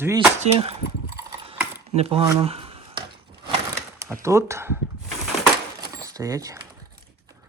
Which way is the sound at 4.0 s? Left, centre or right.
Right.